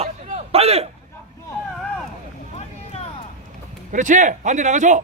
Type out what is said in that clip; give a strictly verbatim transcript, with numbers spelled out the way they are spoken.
빨리! 그렇지! 반대 나가줘!